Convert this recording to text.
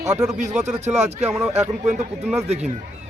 18-20 বছরের ছেলে আজকে আমরা এখন পর্যন্ত পুতুল নাচ দেখিনি।